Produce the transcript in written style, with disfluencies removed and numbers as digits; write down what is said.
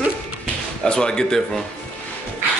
That's where I get that from.